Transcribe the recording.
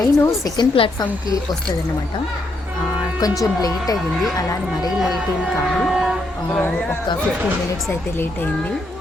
Train second ప్లాట్ఫామ్కి వస్తుంది అన్నమాట. కొంచెం లేట్ అయ్యింది, అలానే మరీ లేట్ ఏం కాదు, ఒక 15 మినిట్స్ అయితే లేట్ అయింది.